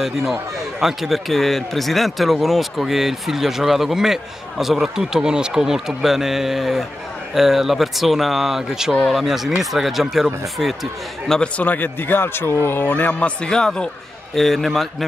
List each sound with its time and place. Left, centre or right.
0.0 s speech: centre
11.2 s a man's voice: centre
11.5 s a man's voice: left; by 15.0 s centre